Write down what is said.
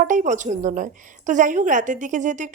পছন্দ নয়। তো যাই হোক, রাতের দিকে যেহেতু একটু।